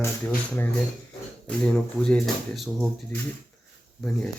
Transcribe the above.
ದೇವಸ್ಥಾನ ಇದೆ, ಅಲ್ಲಿ ಏನೋ ಪೂಜೆ ಇದೆ ಅಂತೆ. ಸೊ ಹೋಗ್ತಿದ್ದೀವಿ, ಬನ್ನಿ.